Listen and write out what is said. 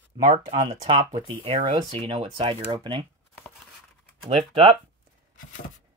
Marked on the top with the arrow so you know what side you're opening. Lift up.